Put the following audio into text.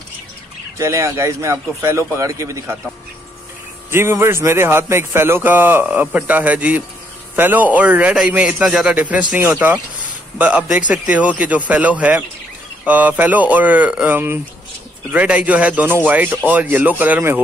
चलें गाइस, मैं आपको फेलो पकड़ के भी दिखाता हूँ। जी व्यूअर्स, मेरे हाथ में एक फेलो का पट्टा है जी। फेलो और रेड आई में इतना ज़्यादा डिफरेंस नहीं होता। आप देख सकते हो कि जो फेलो है, फेलो और रेड आई जो है दोनों वाइट और येलो कलर में हो।